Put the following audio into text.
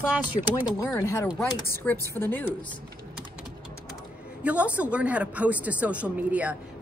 Class, you're going to learn how to write scripts for the news. You'll also learn how to post to social media.